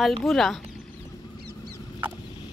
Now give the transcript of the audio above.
Albura.